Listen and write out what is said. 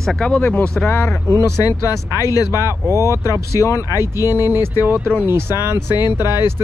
Les acabo de mostrar unos Sentras, ahí les va otra opción. Ahí tienen este otro Nissan Sentra, este